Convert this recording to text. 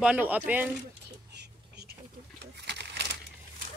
Bundle up in. Just try to give it to her.